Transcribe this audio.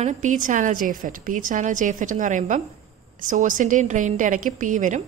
ആണ് P channel JFET. P channel JFET എന്ന് പറയുമ്പം സോഴ്സിന്റെയും ഡ്രെയിനിന്റെ ഇടയ്ക്ക് പി വരും.